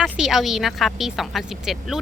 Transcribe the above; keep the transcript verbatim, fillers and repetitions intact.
ซี อาร์ วี นะคะ ปี สองพันสิบเจ็ด รุ่น